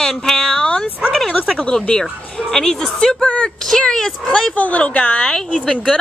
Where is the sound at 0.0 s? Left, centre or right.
Centre.